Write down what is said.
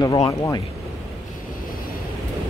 The right way.